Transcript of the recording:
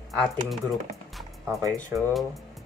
Ating group. Okay, so